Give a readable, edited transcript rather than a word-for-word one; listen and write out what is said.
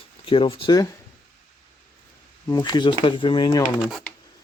Kierowcy musi zostać wymieniony.